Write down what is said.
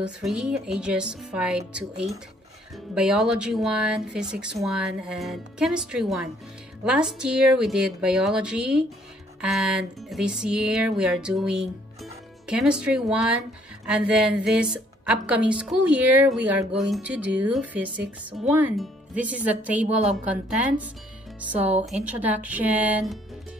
3, ages 5 to 8, Biology 1, Physics 1, and Chemistry 1. Last year we did biology, and this year we are doing Chemistry 1, and then this upcoming school year we are going to do Physics 1. This is the table of contents. So introduction,